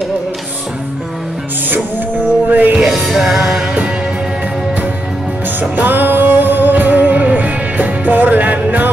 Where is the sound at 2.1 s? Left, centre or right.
Right.